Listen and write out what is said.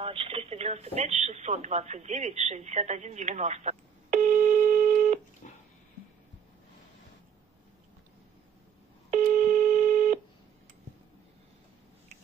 495 629 61 90.